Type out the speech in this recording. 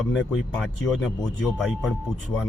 તમને કોઈ પાંચીઓ ને ભોજિયો ભાઈ પણ પૂછવાનો.